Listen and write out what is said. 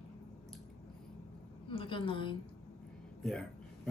Like a 9. Yeah.